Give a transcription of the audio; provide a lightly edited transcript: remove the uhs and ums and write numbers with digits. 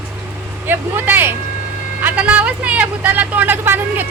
हे भूत आहे. आता नावच नाही या भूताला, तोंडात बांधून घेतलं.